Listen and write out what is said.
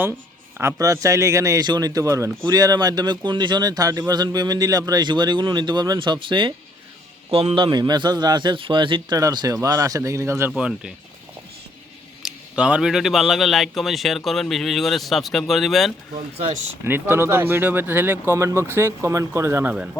আপনারা চাইলে এখানে এসেও নিতে পারবেন। কুরিয়ারের মাধ্যমে কন্ডিশনে 30% পেমেন্ট দিলে আপনারা এই সুপারিগুলো নিতে পারবেন সবচেয়ে কম দামে মেসার্স রাশেদ সোয়াসিড ট্রেডার্সে বা রাশেদ এগ্রিকালচার পয়েন্টে। তো আমার ভিডিওটি ভালো লাগলে like, comment, share করবেন, বেশি বেশি করে সাবস্ক্রাইব করে দিবেন। 50। নিত্য নতুন ভিডিও পেতে চাইলে কমেন্ট বক্সে কমেন্ট করে জানাবেন।